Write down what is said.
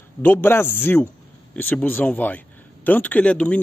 Do Brasil, esse busão vai. Tanto que ele é do